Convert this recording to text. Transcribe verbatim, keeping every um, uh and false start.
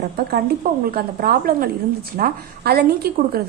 கண்டிப்பாக உங்களுக்கு அந்த ப்ராப்ளங்கள் இருந்துச்சுன்னா அதை நீக்கி கொடுக்குறது.